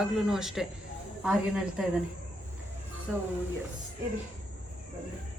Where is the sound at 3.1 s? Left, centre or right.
Centre.